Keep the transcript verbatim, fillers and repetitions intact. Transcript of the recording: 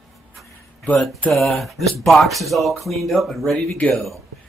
But uh, this box is all cleaned up and ready to go.